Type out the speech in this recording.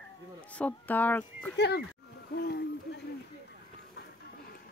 So dark.